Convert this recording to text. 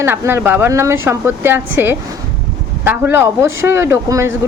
আপনার বাবার নামে সম্পত্তি আছে, তাহলে অবশ্যই ওই ডকুমেন্টসগুলো।